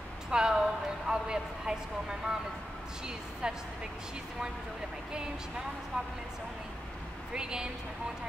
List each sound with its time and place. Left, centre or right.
0.3 s a sound: centre
3.4 s a woman's voice: centre
7.3 s a woman's voice: centre